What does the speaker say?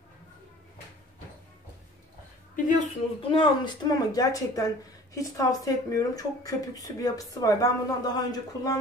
Biliyorsunuz bunu almıştım ama gerçekten hiç tavsiye etmiyorum. Çok köpüksü bir yapısı var. Ben bundan daha önce kullandım.